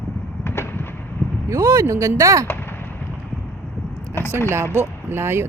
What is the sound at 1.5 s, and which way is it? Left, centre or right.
Speech, right.